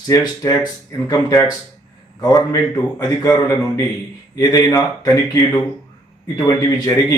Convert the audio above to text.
Sales tax, income tax, government అధికారుల నుండి ఏదైనా తనిఖీలు ఇటువంటివి జరిగి.